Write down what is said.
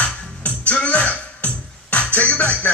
To the left. Take it back now.